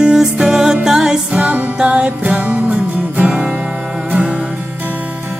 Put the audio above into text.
ស្ទើរតែស្លាប់តែប្រាំមិនបាន។